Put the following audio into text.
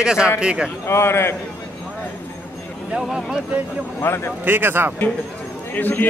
ठीक है साहब, ठीक है। और ठीक है साहब। इसलिए।